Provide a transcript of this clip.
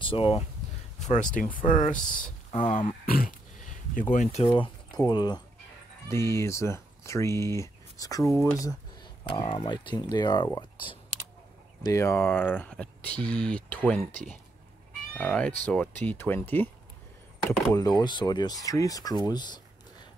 So first thing first, you're going to pull these three screws. I think they are what? They are a T20. All right, so T20 to pull those. So there's three screws.